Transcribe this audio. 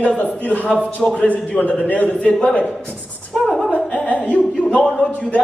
That still have chalk residue under the nails and said, "Wewe, wewe, wewe, you, no, not you, the